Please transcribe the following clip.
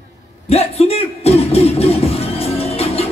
네, 손님!